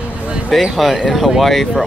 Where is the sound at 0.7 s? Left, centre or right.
Centre.